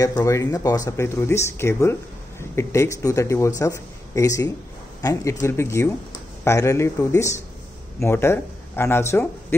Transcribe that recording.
We are providing the power supply through this cable. It takes 230 volts of AC and it will be give parallelly to this motor and also